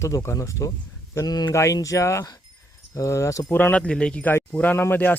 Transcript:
धोका नसतो. पण गायींच्या असं पुराणात लिहिलं आहे की गाय पुराणामध्ये.